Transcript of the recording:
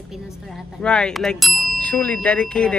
Filipino store ata. Right, like truly dedicated.